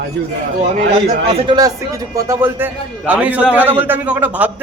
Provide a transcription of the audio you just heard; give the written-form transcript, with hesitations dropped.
তো আমি রাজুদার পাশে চলে আসছি কিছু কথা বলতে। আমি সত্যি কথা বলতে আমি কখনো ভাবতে